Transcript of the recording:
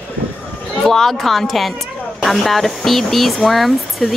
Vlog content. I'm about to feed these worms to the